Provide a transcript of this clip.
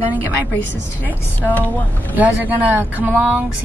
I'm gonna get my braces today, so you guys are gonna come along, see.